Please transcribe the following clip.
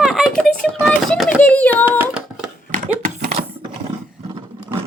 Arkadaşım Ayşe mi geliyor? Ups.